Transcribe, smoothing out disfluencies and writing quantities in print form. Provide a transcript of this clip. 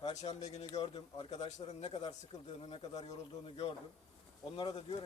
Perşembe günü gördüm. Arkadaşların ne kadar sıkıldığını, ne kadar yorulduğunu gördüm. Onlara da diyorum.